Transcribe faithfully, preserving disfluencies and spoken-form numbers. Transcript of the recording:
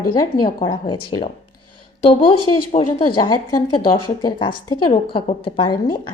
Bodyguard নিয়োগ করা হয়েছিল। তবুও শেষ পর্যন্ত জায়েদ খানকে দর্শকদের কাছ থেকে রক্ষা করতে পারেননি।